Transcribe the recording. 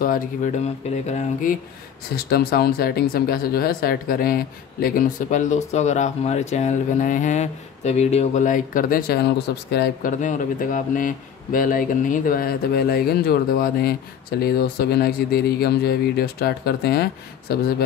तो आज की वीडियो में आपके लेकर आया हूँ कि system sound settings हम कैसे जो है सेट करें। लेकिन उससे पहले दोस्तों, अगर आप हमारे चैनल पे नए हैं तो वीडियो को लाइक कर दें, चैनल को सब्सक्राइब कर दें और अभी तक आपने बेल आइकन नहीं दबाया है तो बेल आइकन जोर दबा दें। चलिए दोस्तों, बिना किसी देरी के हम जो है वीडियो स्टार्ट करते हैं। सबसे पहले।